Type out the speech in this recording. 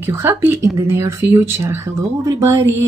You happy in the near future. Hello everybody,